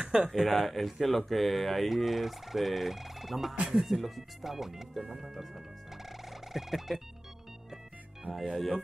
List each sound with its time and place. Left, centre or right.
0.0 s a sound: right
0.3 s speech: centre
6.0 s music: centre
8.3 s speech: centre